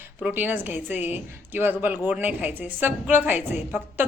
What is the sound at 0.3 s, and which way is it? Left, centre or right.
A woman's voice, right.